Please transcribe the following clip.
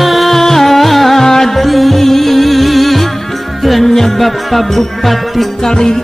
Kiranya Bapak Bupati kali.